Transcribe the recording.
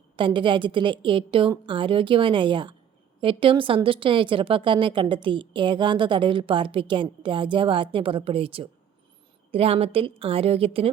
തന്റെ രാജ്യത്തിലെ ഏറ്റവും ആരോഗ്യവാനായ, ഏറ്റവും സന്തുഷ്ടനായ ചെറുപ്പക്കാരനെ കണ്ടെത്തി ഏകാന്ത തടവിൽ പാർപ്പിക്കാൻ രാജാവ് ആജ്ഞ പുറപ്പെടുവിച്ചു. ഗ്രാമത്തിൽ ആരോഗ്യത്തിനും.